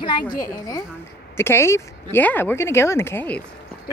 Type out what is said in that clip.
Can I get in it? The cave? Yeah, we're going to go in the cave.